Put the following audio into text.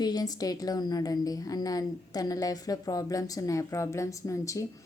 స్టేట్లో ఉన్నాడండి. అండ్ తన లైఫ్లో ప్రాబ్లమ్స్ ఉన్నాయి. ఆ ప్రాబ్లమ్స్ నుంచి.